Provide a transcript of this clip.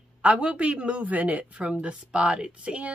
I will be moving it from the spot it's in.